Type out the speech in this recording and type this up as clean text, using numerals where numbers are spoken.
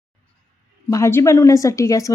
भाजी बनवण्यासाठी गॅसवर.